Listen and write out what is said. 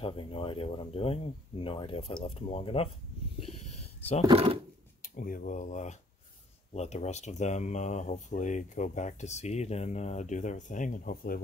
Having no idea what I'm doing, no idea if I left them long enough. So we will let the rest of them hopefully go back to seed and do their thing, and hopefully.